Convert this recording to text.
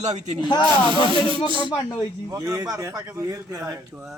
लावी त्यांनी. हा, दोन मोकळं भांडणं व्हायची. एक ध्यानात ठेवा.